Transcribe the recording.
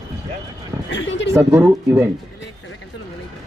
Sadguru event.